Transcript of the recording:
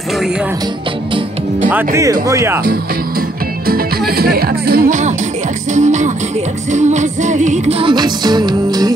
Твоя. А ти моя. Як зима, як зима, як зима за вікнами всю ніч.